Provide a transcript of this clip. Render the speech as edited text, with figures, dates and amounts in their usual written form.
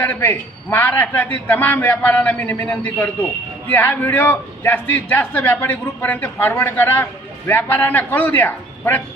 तर्फे महाराष्ट्रातील तमाम व्यापाऱ्यांना मी विनंती करतो की हा व्हिडिओ जास्तीत जास्त व्यापारी ग्रुपपर्यंत फॉरवर्ड करा, व्यापाऱ्यांना कळू द्या. परत.